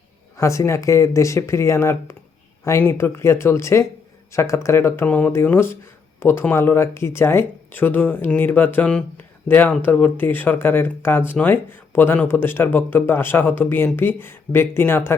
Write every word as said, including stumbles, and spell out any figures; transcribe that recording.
হাসিনাকে দেশে ফিরিয়ে আনার আইনি প্রক্রিয়া চলছে। সাক্ষাৎকারে ডক্টর মোহাম্মদ ইউনূস। প্রথম আলোরা কি চায়? শুধু নির্বাচন দেয়া অন্তর্বর্তী সরকারের কাজ নয়। প্রধান উপদেষ্টার বক্তব্যে আশাহত বিএনপি। ব্যক্তি না থাক।